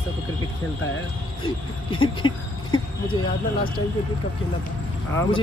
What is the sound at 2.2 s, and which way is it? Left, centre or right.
Speech, centre.